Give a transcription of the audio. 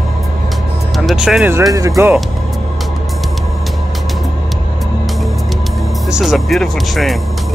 And the train is ready to go. This is a beautiful train.